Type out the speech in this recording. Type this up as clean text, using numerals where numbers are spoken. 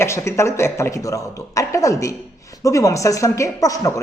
একসাথে তাহলে তো এক তালাকই ধরা হতো। আরেকটা তাল দিই, নবী মুহাম্মদ সাল্লাল্লাহু আলাইহি ওয়াসাল্লামকে প্রশ্ন করে।